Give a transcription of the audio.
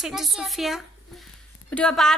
Til Sofia. Men det var bare.